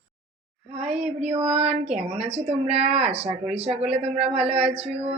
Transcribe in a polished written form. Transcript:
Hi everyone, কেমন আছো তোমরা? আশা করি সকলে তোমরা ভালো আছো।